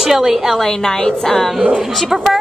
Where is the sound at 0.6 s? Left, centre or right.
Centre.